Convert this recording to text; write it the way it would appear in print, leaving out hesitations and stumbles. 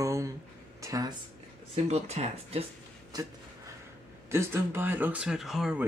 Task, simple task. Just don't buy Looks Hardware.